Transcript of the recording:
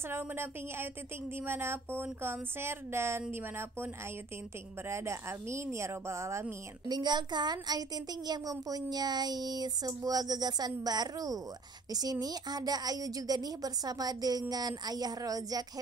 Selalu mendampingi Ayu Ting Ting dimanapun konser dan dimanapun Ayu Ting Ting berada. Amin ya robbal alamin. Meninggalkan Ayu Ting Ting yang mempunyai sebuah gagasan baru. Di sini ada Ayu juga nih bersama dengan Ayah Rojak.